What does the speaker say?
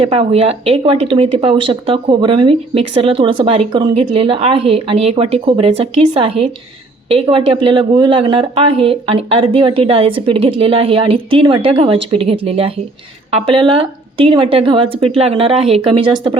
ते पाहूया. एक वाटी तुम्ही इथे पाहू शकता खोबरं मी मिक्सरला थोडंसं बारीक करून घेतलेलं आहे आणि एक वाटी खोबऱ्याचा किस आहे. एक वाटी आपल्याला गूळ लागणार आहे आणि अर्धी वाटी डाळीचं पीठ घेतलेलं आहे आणि 3 वाट्या गव्हाचे पीठ घेतलेले आहे. आपल्याला 3 वाट्या गव्हाचं पीठ लागणार आहे, कमी जास्त.